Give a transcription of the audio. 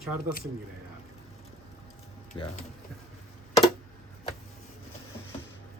Kârdasın yine yani. Ya.